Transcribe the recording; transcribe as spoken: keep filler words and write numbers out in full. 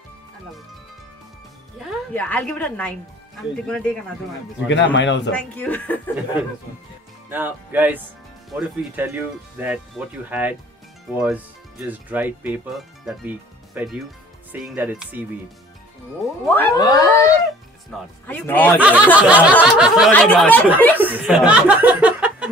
I love it. Yeah? Yeah, I'll give it a nine. I'm gonna take another one. You can have mine also. Thank you. Now, guys, what if we tell you that what you had was just dried paper that we fed you, saying that it's seaweed? What? What? It's not. Are you It's not. It's not. It's clearly not. It's not.